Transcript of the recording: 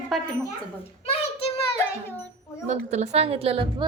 पाठीमागचं बघ. माहिती मला. मग तुला सांगितलेलं.